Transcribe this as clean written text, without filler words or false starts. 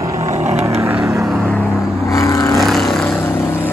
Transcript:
(no speech)